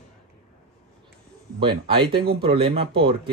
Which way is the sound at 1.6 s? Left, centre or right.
Centre.